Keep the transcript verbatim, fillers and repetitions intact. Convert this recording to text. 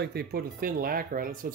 Like they put a thin lacquer on it, so it's